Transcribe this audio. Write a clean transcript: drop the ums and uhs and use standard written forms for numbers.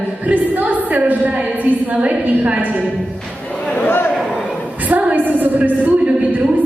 Христос се рождає в цій славетній хаті. Слава Ісусу Христу, любі друзі!